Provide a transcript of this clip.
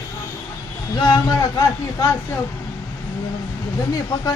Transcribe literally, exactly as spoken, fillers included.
જો અમારા કાચની કાચ છે, ગમે પ્રકાર.